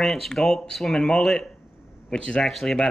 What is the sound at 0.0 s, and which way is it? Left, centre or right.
Speech, centre.